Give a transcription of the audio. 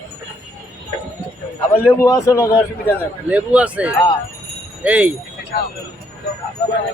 আবার লেবু আছে, অসুবিধা নেই। লেবু আছে। হ্যাঁ। এই।